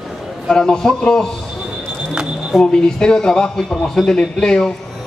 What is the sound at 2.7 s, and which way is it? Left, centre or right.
A man's voice, centre.